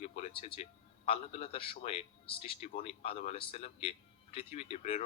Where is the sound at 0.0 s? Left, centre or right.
Left.